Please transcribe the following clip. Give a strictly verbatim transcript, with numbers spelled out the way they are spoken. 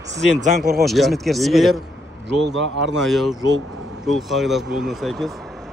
Сіз енді заң қорғаушы Иә, қызметкерсіз ғой. Егер жолда арнайы жол жол қағидасы болуына сәйкес.